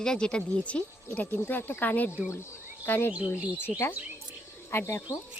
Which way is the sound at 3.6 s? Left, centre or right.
Left.